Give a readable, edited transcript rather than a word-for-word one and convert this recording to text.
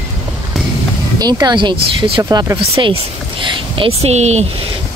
Então, gente, deixa eu falar pra vocês. Esse...